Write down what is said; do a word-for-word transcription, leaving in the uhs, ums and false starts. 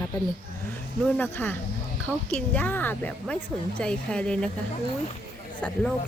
แป๊บนึง นู่นนะคะเขากินหญ้าแบบไม่สนใจใครเลยนะคะอุ้ยสัตว์โลก